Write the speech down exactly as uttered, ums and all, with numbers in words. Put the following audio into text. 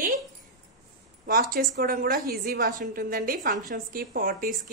Wash చేసుకోవడం కూడా easy wash ఉంటుందండి. ఫంక్షన్స్కి, పార్టీస్కి.